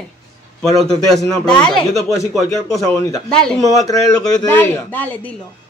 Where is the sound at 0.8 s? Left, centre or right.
Centre.